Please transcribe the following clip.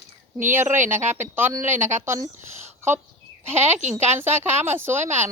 นี่เลยนะคะ เป็นต้นเลยนะคะต้นเขาแพ้กิ่งการสาขามาสวยมาก